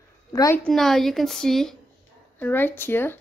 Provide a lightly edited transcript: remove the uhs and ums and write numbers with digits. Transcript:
Right now you can see, and right here.